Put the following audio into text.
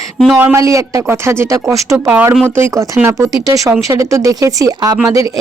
Normally একটা কথা, যেটা কষ্ট পাওয়ার মতোই কথা না। প্রতিটা সংসারে তো দেখেছি আমাদের।